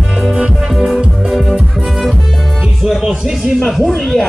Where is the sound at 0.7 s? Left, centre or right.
Centre.